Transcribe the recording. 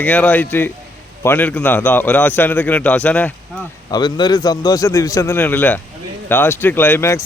ഇങ്ങേറായിട്ട് പണിയെടുക്കുന്ന അതാ ഒരാശാൻ ഇതൊക്കെ കേട്ടോ ആശാനെ. അപ്പൊ ഇന്നൊരു സന്തോഷ ദിവസം തന്നെയാണ് അല്ലേ? Last climax.